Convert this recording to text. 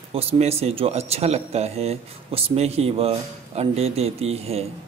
उसमें से जो अच्छा लगता है उसमें ही वह अंडे देती है।